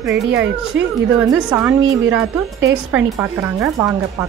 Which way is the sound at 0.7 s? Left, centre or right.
Right.